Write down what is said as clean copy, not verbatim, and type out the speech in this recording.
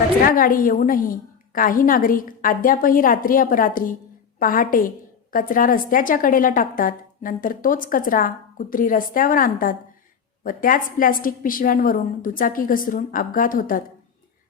कचरा गाडी येऊनही काही नागरिक अद्यापही रात्री अपरात्री, पहाटे कचरा रस्त्याच्या कडेला टाकतात. नंतर तोच कचरा कुत्री रस्त्यावर आणतात व त्याच प्लॅस्टिक पिशव्यांवरून दुचाकी घसरून अपघात होतात.